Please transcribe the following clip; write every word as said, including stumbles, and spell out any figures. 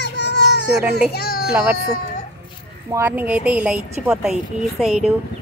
చూడండి flowers morning అయితే ఇలా ఇచ్చిపోతాయి ఈ సైడు.